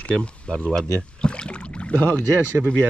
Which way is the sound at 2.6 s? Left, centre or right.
Right.